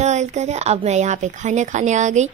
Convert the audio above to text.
अब मैं यहाँ पे खाना खाने आ गई।